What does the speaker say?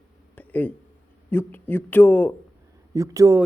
6조.